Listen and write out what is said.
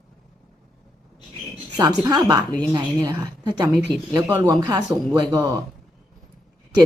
35 บาทหรือยังไงเนี่ยแหละค่ะ ถ้าจำไม่ผิดแล้วก็รวมค่าส่งด้วยก็